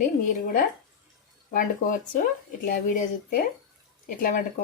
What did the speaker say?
మీరు కూడా వండుకోవచ్చు. ఇట్లా వీడియో చూస్తే ఎట్లా వండుకో.